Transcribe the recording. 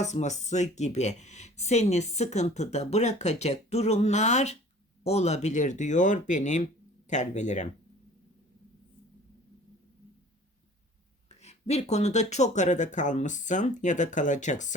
Yazması gibi seni sıkıntıda bırakacak durumlar olabilir diyor benim telvelerim. Bir konuda çok arada kalmışsın ya da kalacaksın.